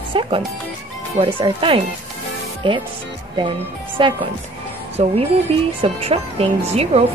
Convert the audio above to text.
Second. What is our time? It's 10 seconds. So we will be subtracting 0.